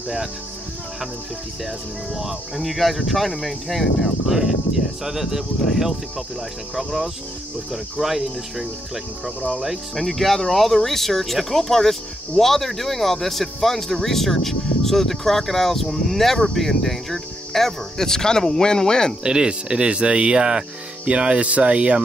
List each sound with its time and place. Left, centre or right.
2.1 s speech: centre
4.3 s speech: centre
7.7 s speech: centre
9.9 s speech: centre; by 19.1 s left
19.2 s speech: right